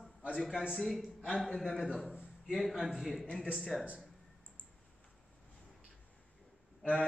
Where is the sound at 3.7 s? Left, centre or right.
Centre.